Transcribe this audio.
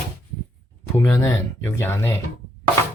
보면은 여기 안에.